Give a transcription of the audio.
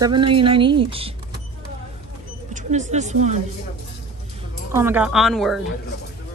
$7.99 each. Which one is this one? Oh my God, Onward.